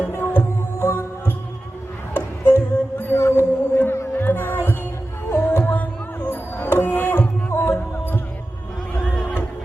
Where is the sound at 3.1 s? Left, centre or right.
Left.